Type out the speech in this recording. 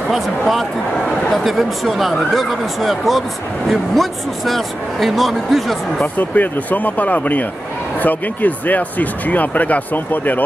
Fazem parte da TV Missionária. Deus abençoe a todos e muito sucesso em nome de Jesus. Pastor Pedro, só uma palavrinha. Se alguém quiser assistir uma pregação poderosa,